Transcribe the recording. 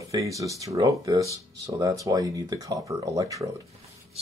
Phases throughout this, so that's why you need the copper electrode.